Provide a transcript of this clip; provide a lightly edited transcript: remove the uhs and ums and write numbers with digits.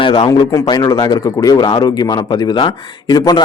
இது அவங்களுக்கும் பயனுள்ளதாக இருக்கக்கூடிய ஒரு ஆரோக்கியமான பதிவு தான். இது போன்ற.